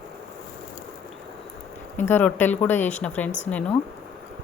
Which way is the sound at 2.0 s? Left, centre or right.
Centre.